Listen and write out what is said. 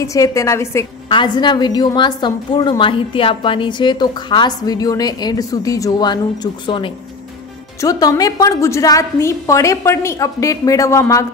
છે તેના વિશે આજના વિડીયોમાં સંપૂર્ણ માહિતી આપવાની છે, તો ખાસ વિડીયોને એન્ડ સુધી જોવાનું ચૂકશો નહીં. જો તમે પણ ગુજરાતની પડે પડની અપડેટ મેળવવા માંગતા